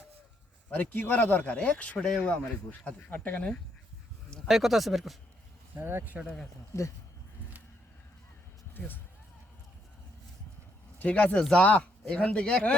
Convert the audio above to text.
আরে কি করা দরকার, 100 টাকা আমার ঘুষ হাতে। 8 টাকা নেই। এই কত আছে বের কর। স্যার 100 টাকা স্যার। দে। ঠিক আছে। ঠিক আছে, যা এখান থেকে।